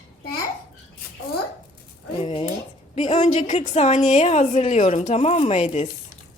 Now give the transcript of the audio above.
5, 10, Evet. Bir önce 40 saniyeye hazırlıyorum, tamam mı Edis?